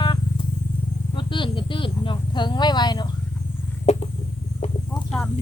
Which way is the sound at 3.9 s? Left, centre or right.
Left.